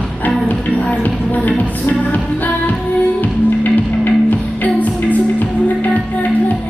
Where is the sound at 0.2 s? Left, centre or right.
Left.